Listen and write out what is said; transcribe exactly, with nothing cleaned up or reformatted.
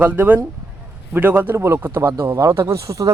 Call দেবেন, video call দিলে block করতে বাধ্য হবো। ভালো থাকবেন, সুস্থ থাকবেন।